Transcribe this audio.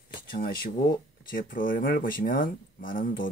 시청하시고 제 프로그램을 보시면 많은 도움이